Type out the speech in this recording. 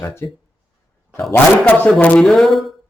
알았지? 자, y 값의 범위는